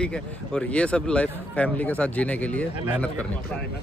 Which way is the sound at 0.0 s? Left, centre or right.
Centre.